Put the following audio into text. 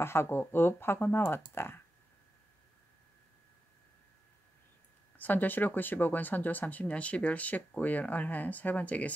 하고 읍하고 나왔다. 선조실록 95권 선조 30년 12월 19일 을해 세 번째 기사.